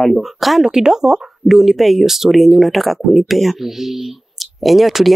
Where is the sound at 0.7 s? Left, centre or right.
Centre.